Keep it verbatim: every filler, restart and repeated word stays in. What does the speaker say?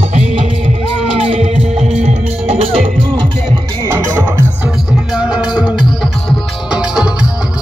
ଗୋଟେ ଟୁକେଲଟେ।